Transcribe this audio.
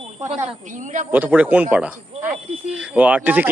প্রতাপপুরে কোন পাড়া? ও, আরটিসি।